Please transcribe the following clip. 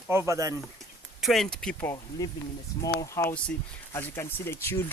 Over than 20 people living in a small house. As you can see, the children.